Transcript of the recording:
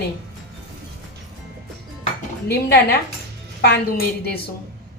લીમડાના પાન ઉમેરી દેશું.